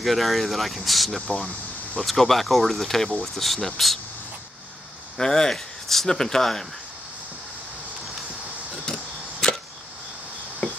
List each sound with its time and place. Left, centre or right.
0.0 s speech: centre
1.2 s speech: left
2.0 s speech: centre
5.1 s speech: centre
10.6 s a sound: left